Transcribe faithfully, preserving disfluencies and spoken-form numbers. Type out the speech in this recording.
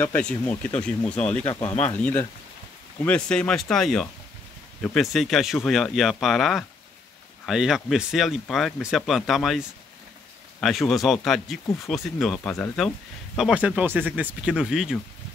Tem o pé de girmum aqui, tem um girmuzão ali, que é a coisa mais linda. Comecei, mas tá aí, ó. Eu pensei que a chuva ia, ia parar. Aí já comecei a limpar, comecei a plantar, mas as chuvas voltaram de com força de novo, rapaziada. Então, tô mostrando pra vocês aqui nesse pequeno vídeo.